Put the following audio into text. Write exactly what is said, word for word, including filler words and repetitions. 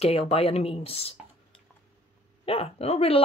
Scale by any means. Yeah, I don't really.